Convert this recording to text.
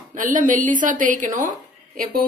நல்லா மெல்லிசா தேய்க்கணும். எப்பவுமே.